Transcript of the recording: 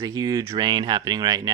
A huge rain happening right now.